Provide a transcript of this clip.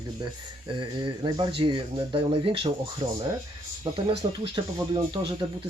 Gdyby najbardziej dają największą ochronę, natomiast no, tłuszcze powodują to, że te buty